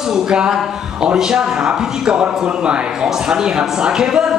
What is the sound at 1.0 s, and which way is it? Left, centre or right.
A man's voice, centre.